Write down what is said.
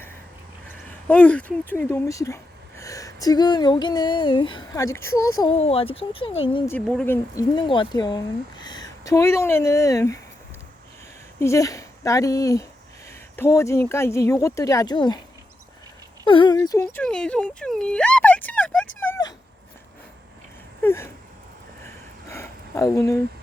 어휴, 송충이 너무 싫어. 지금 여기는 아직 추워서 아직 송충이가 있는지 있는 것 같아요. 저희 동네는 이제 날이 더워지니까 이제 요것들이 아주 송충이, 송충이, 아, 밟지마, 밟지마, 일로. 아, 오늘.